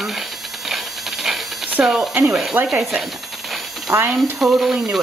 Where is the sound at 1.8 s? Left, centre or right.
Right.